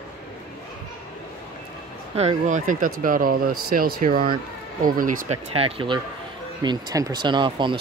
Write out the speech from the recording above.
All right, well, I think that's about all. The sales here aren't overly spectacular. I mean, 10% off on the